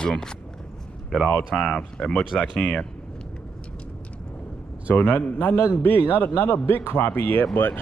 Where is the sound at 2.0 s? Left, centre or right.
Left.